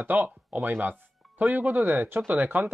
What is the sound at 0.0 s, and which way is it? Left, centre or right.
Speech, right.